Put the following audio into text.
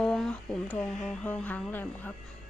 งผมทองทองทองหางแหลมครับ